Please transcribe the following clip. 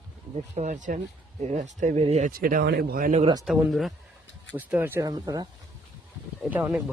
দেখতে পাচ্ছেন এই রাস্তায় বেরিয়ে যাচ্ছে। এটা অনেক ভয়ানক রাস্তা বন্ধুরা, বুঝতে পারছেন আপনারা, এটা অনেক।